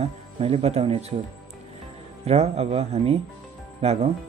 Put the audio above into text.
मैले बताउने छु। र अब हामी लागौँ।